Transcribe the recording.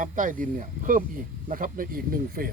ำใต้ดินเนี่ยเพิ่มอีกนะครับในอีก1เฟส